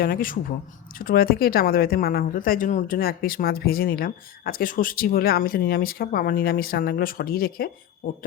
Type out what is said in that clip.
নাকি শুভ। ছোটোবেলা থেকে এটা আমাদের বাড়িতে মানা হতো, তাই জন্য ওর জন্য এক পিস মাছ ভেজে নিলাম। আজকে ষষ্ঠী বলে আমি তো নিরামিষ খাবো, আমার নিরামিষ রান্নাগুলো সরিয়ে রেখে ওরটা।